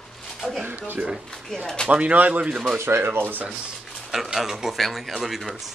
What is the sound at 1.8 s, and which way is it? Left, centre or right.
Speech, right.